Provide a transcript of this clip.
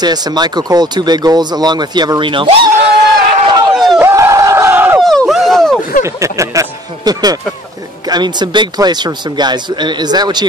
And Michael Cole, 2 big goals, along with Yeverino. I mean, some big plays from some guys. Is that what you